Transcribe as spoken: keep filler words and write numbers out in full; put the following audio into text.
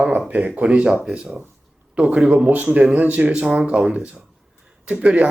앞에, 권위자 앞에서, 또 그리고 모순된 현실 상황 가운데서 특별히.